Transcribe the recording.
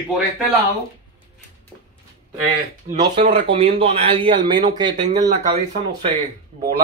Y por este lado, no se lo recomiendo a nadie, al menos que tenga en la cabeza, no sé, volar.